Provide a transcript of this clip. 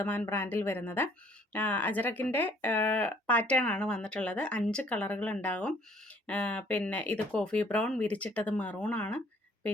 ബ്രാൻഡിൽ വരുന്നത്. അജറക്കിന്റെ പാറ്റേൺ ആണ് വന്നിട്ടുള്ളത്. 5 കളറുകളുണ്ടാകും. പിന്നെ ഇത് കോഫി ബ്രൗൺ, വിരിച്ചിട്ടത് മെറൂൺ ആണ്.